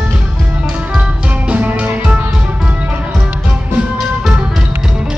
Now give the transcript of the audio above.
(no speech)